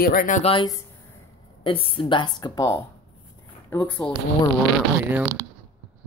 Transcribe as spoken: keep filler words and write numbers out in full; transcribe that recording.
It right now, guys? It's basketball. It looks a little more right now.